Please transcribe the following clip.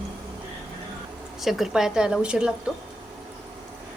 शंकरपाळ्या तळायला उशीर लागतो.